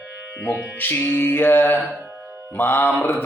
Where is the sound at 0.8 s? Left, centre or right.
Left.